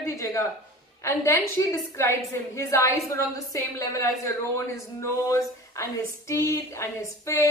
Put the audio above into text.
दीजिएगा। And then she describes him. His eyes were on the same level as your own, his nose and his teeth and his face.